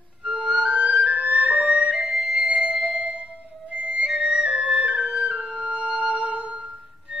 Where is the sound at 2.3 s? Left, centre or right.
Right.